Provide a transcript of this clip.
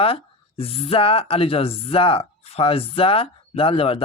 জা আলিফ জবর জা, ফাজা, দাল জবর।